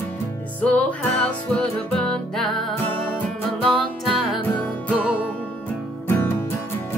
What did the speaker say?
This old house would have burned down a long time ago.